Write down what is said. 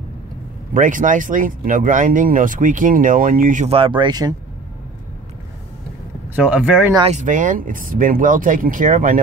Brakes nicely, no grinding, no squeaking, no unusual vibration. So a very nice van. It's been well taken care of. I know.